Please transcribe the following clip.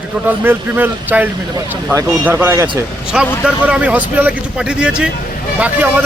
Total male female child মিলে বাচ্চা। তাদেরকে উদ্ধার করা গেছে? সব উদ্ধার করে আমি হসপিটালে কিছু পাঠিয়ে দিয়েছি, বাকি আমাদের।